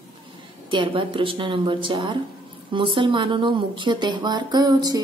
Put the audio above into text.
ત્યારબાદ પ્રશ્ન નંબર 4, મુસલમાનોનો મુખ્ય તહેવાર કયો છે?